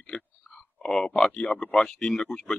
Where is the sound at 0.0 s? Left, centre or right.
Centre.